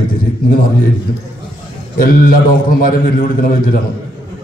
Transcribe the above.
വൈദ്യര്, നിങ്ങൾ അറിയായിരിക്കും. എല്ലാ ഡോക്ടർമാരും വെല്ലുവിളിക്കുന്ന വൈദ്യരാണ്.